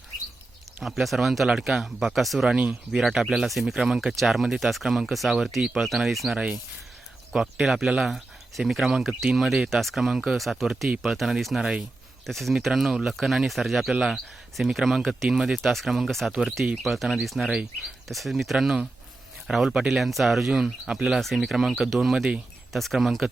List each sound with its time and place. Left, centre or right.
0.8 s speech: centre
2.5 s speech: right
2.9 s speech: centre
7.3 s speech: centre
8.0 s speech: centre
12.2 s speech: centre
21.2 s speech: centre
22.1 s speech: centre
22.7 s speech: centre